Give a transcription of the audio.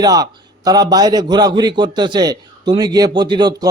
তারা বাইরে ঘোরাঘুরি করতেছে, তুমি গিয়ে প্রতিরোধ করো।